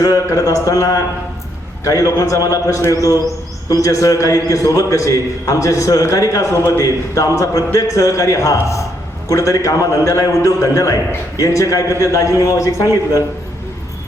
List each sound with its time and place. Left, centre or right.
0.0 s a man's voice: left